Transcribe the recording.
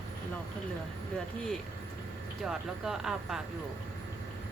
รอขึ้นเรือ เรือที่ จอดแล้วก็อ้าปากอยู่